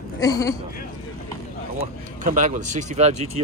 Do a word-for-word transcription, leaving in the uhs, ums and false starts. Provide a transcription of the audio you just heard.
I want to come back with a sixty-five G T.